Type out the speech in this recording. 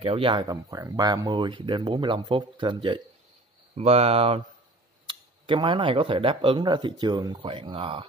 Kéo dài tầm khoảng 30 đến 45 phút thưa anh chị. Và cái máy này có thể đáp ứng ra thị trường khoảng